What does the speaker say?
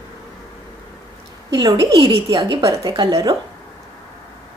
ಇಲ್ಲಿ ನೋಡಿ, ಈ ರೀತಿಯಾಗಿ ಬರುತ್ತೆ ಕಲರು.